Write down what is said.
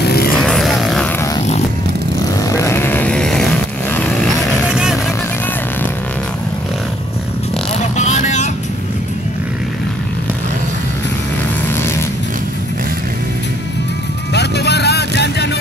Barto Bara, Janjan.